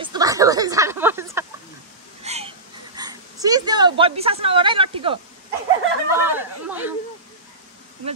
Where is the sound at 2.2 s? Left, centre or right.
Right.